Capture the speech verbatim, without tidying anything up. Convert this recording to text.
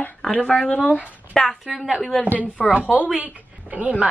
Out of our little bathroom that we lived in for a whole week. I need my